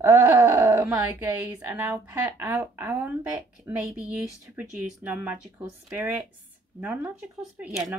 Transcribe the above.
Oh my gaze. An alambic may be used to produce non-magical spirits. Non-magical spirit? Yeah,